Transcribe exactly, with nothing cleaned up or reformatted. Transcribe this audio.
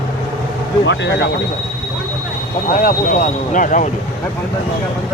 માટે ના, જાવ દો. પંદર રૂપિયા, પંદર.